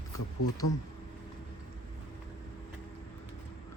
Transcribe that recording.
Капотом.